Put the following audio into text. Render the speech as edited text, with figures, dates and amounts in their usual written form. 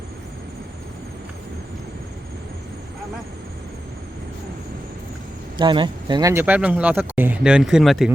ได้ไหมเดี๋ยวงั้นเดี๋ยวแป๊บนึงรอสักเดินขึ้นมาถึง